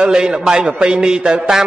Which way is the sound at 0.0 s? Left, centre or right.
Right.